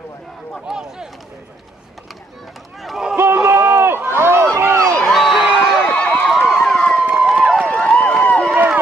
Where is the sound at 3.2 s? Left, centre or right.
Right.